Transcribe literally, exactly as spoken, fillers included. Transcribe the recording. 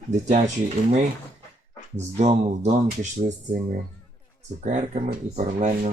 Дитячий, і ми з дому в дом пішли з цими цукерками і паралельно.